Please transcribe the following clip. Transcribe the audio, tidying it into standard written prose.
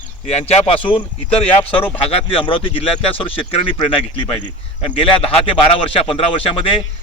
यांच्यापासून इतर या सर्व भागातली, अमरावती जिल्ह्यातल्या सर्व शेतकऱ्यांनी प्रेरणा घेतली पाहिजे. कारण गेल्या 10 ते 12 वर्षा, 15 वर्षामध्ये.